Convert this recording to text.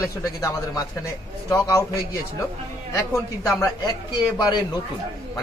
কালেকশনটা কিন্তু আমাদের মাঝখানে স্টক আউট হয়ে গিয়েছিল, এখন কিন্তু আমরা একেবারে নতুন, মানে।